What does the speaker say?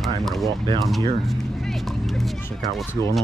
I'm going to walk down here, check out what's going on.